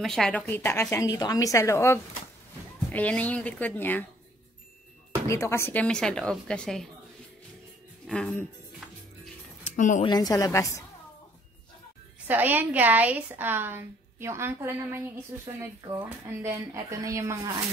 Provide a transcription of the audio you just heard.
Masyado kita kasi andito kami sa loob. Ayan na yung likod niya. Dito kasi kami sa loob kasi umuulan sa labas. So, ayan guys. Yung angkla naman yung isusunod ko. And then, eto na yung mga ano.